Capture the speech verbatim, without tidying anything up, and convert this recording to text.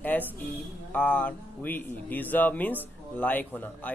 S E R V E, deserve means लायक होना।